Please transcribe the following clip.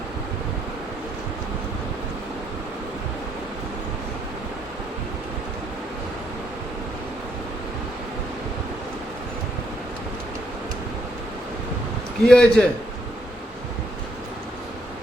কি হয়েছে?